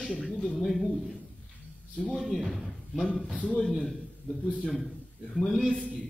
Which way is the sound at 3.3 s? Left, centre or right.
Centre.